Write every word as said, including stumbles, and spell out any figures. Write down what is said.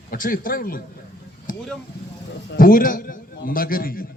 പക്ഷെ ഇത്രയേ ഉള്ളൂ. പൂരം പൂര നഗരി.